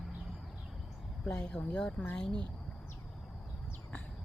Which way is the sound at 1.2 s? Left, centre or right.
Centre.